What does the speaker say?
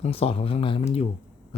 ต้องสอดเข้าข้างในแล้วมันอยู่